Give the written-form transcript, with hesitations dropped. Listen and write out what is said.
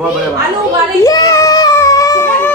आलू उबाले।